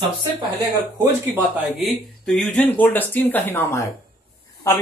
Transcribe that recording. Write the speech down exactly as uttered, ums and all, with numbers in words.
सबसे पहले अगर खोज की बात आएगी तो यूजीन गोल्डस्टीन का ही नाम आएगा। अब।